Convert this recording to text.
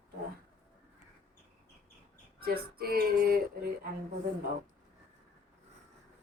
Chest ഒരു 50 ഉണ്ടാവും.